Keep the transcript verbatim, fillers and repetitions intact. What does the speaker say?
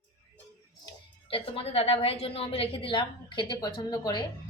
এটা তোমাদের দাদা ভাইয়ের জন্য আমি রেখে দিলাম, খেতে পছন্দ করে।